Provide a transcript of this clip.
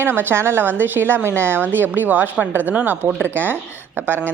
நம்ம சேனலில் வந்து ஷீலா மீனை வந்து எப்படி வாஷ் பண்ணுறதுன்னு நான் போட்டிருக்கேன். பாருங்கள்.